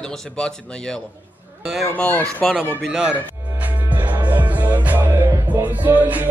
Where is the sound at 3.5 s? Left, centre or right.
Right.